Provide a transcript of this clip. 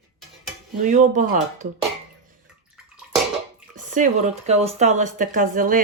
Ну, його багато. Сиворотка осталась така зелена.